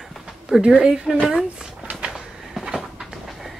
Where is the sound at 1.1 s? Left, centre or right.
Centre.